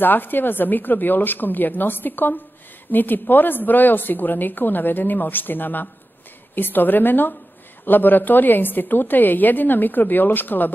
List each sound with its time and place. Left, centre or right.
0.0 s a woman's voice: left